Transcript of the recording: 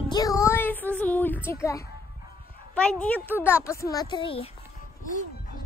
Героев из мультика. Пойди туда посмотри.